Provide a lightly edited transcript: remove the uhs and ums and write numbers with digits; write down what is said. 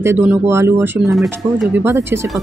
दोनों को, आलू और शिमला मिर्च को, जो कि बहुत अच्छे से पक।